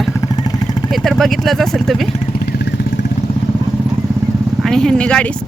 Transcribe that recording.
हे तर बघितलंच असेल तुम्ही. आणि ह्यांनी गाडी.